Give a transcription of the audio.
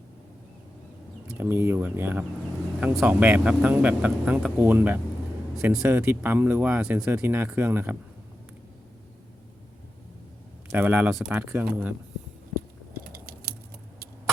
จะมีอยู่แบบนี้ครับ ทั้งสองแบบครับทั้งแบบทั้งตระกูลแบบเซ็นเซอร์ที่ปั๊มหรือว่าเซ็นเซอร์ที่หน้าเครื่องนะครับ แต่เวลาเราสตาร์ทเครื่องดูครับ